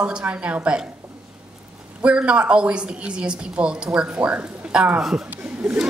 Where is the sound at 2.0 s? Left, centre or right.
Centre.